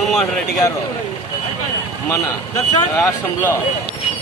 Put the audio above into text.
జగన్మోహన్ రెడ్డి గారు మన రాష్ట్రంలో.